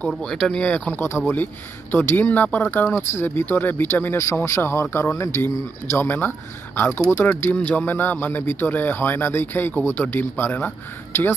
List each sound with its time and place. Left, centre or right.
0.1 s a man's voice: centre; by 7.0 s left
7.0 s a man's voice: centre